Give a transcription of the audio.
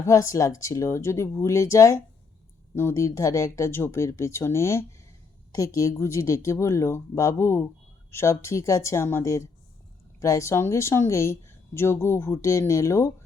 Nervous লাগছিল, যদি ভুলে যায়। নদীর ধারে একটা ঝোপের পেছনে থেকে গুজি ডেকে বলল, বাবু, সব ঠিক আছে আমাদের। প্রায় সঙ্গে সঙ্গেই যোগু ভুটে নেলো।